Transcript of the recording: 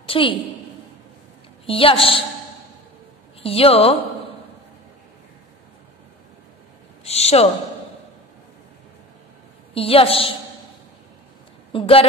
3. Yash. Y Sh. Yash.